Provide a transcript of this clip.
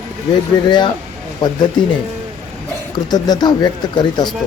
वेगवेगळ्या पद्धतीने कृतज्ञता व्यक्त करीत असतो.